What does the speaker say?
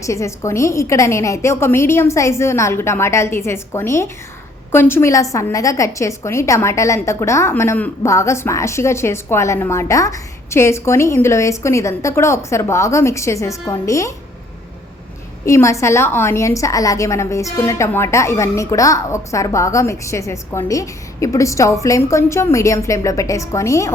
చేసేసుకొని ఇక్కడ నేనైతే ఒక మీడియం సైజు 4 టమాటాలు తీసేసుకొని కొంచెం ఇలా సన్నగా కట్ చేసుకొని టమాటాలంతా కూడా మనం బాగా స్మాష్గా చేసుకోవాలన్నమాట. చేసుకొని ఇందులో వేసుకొని ఇదంతా కూడా ఒకసారి బాగా మిక్స్ చేసేసుకోండి. ఈ మసాలా, ఆనియన్స్ అలాగే మనం వేసుకున్న టమాటా ఇవన్నీ కూడా ఒకసారి బాగా మిక్స్ చేసేసుకోండి. ఇప్పుడు స్టవ్ ఫ్లేమ్ కొంచెం మీడియం ఫ్లేమ్లో పెట్టేసుకొని.